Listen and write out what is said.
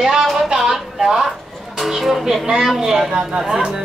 Không các con? Đó, chuông Việt Nam nhỉ. Đó.